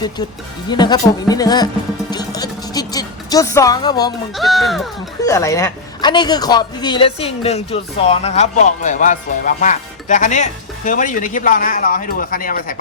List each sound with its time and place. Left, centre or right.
0.7 s speech: centre
4.4 s speech: centre; by 12.8 s left